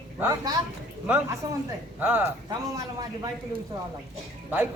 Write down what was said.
हा? का? मग? असं म्हणताय? हा. थांबा, मला माझ्या बायकोला विचारावं लागतं. बायको.